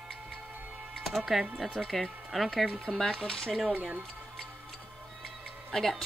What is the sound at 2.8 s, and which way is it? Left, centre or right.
Speech, centre.